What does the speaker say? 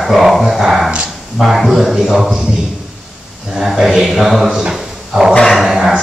กรอบหน้าต่างบ้านเพื่อนที่เขาทิ้ง นะฮะไปเห็นแล้วก็รู้สึกเอาเข้ามาในงาน